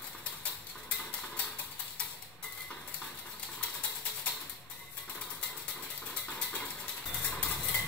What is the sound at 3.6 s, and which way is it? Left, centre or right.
Mechanisms, left.